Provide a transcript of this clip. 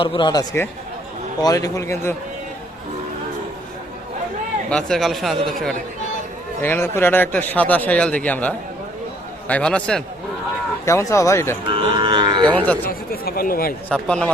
ভরপুর হাট আজকে, কোয়ালিটি ফুল কিন্তু বাচ্চার কালেকশন আছে দর্শক হাটে। এখানে তো পুরো একটা সাদা সাইয়াল দেখি আমরা। ভাই ভালো আছেন? কেমন চাওয়া ভাই এটা? কেমন চাচ্ছে? 56 ভাই। 56।